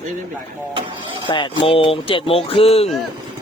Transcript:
8 โมง 7 โมงครึ่ง